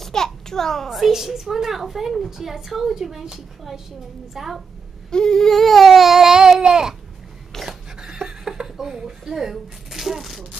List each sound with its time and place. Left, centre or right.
0.0 s a sound: centre
0.8 s a woman's voice: centre
5.1 s baby cry: centre
6.6 s a woman's voice: centre
7.5 s dog: centre
8.0 s a sound: centre